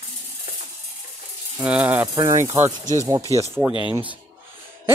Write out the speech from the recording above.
Printer ink cartridges, more PS4 games.